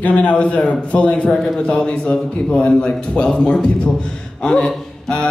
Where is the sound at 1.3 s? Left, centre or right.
Centre.